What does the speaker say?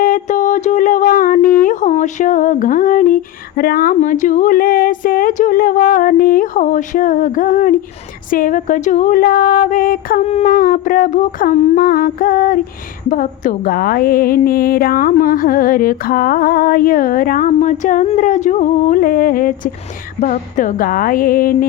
તો ઝૂલવાની હોશ ઘણી, રામ ઝૂલે છે ઝૂલવાની હોશ ઘણી. સેવક ઝૂલાવે ખમ્મા પ્રભુ ખમ્મા કરી, ભક્તો ગાયે ને રામ હર ખાય, રામચંદ્ર ઝૂલે છે. ભક્ત ગાયે ને.